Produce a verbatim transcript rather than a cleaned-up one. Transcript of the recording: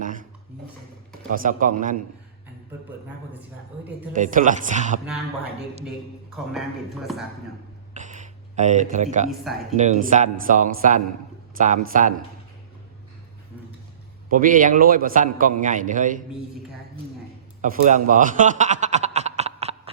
นะ นี่ใช่ ขอเสากล้องนั่น อันเปิดเปิดมากเปิดสิว่าเอ้ยเด็กโทร แต่โทรศัพท์ นางบ่ให้เด็กเด็กของนางเด็กโทรศัพท์พี่น้อง ไอ้โทรกะ ติดนิสัย หนึ่งสั้นสองสั้นสามสั้น อืม ผมมียังโรยบ่สั้นกล้องไงนี่เฮ้ย มีสิคะนี่ไง เอาเฟืองบ่